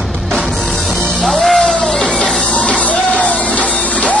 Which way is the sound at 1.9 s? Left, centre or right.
Centre.